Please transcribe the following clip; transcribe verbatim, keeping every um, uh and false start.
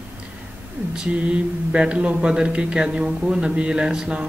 Ji, battle of बदर के कैदियों को नबी अलैहिस्सलाम।